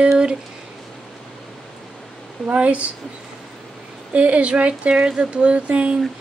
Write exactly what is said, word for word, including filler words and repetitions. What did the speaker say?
Lights. It is right there, the blue thing.